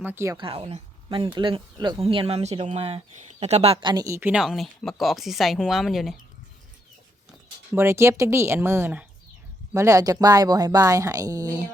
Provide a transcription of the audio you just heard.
มาเกี่ยวข้าวนะ มันเลิกโฮงเฮียนมา มันสิลงมา แล้วก็บักอันนี้อีกพี่น้องนี่ บักกอกสิใส่หัวมันอยู่นี่ บ่ได้เจ็บจักดี้อันมือนะ บ่แล้วจักบายบ่ให้บายให้